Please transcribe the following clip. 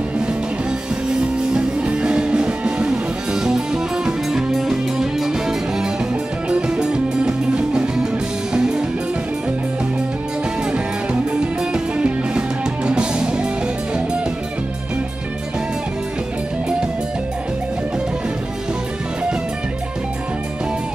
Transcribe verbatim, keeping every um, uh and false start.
(no speech)